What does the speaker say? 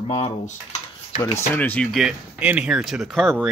Models. But as soon as you get in here to the carburetor,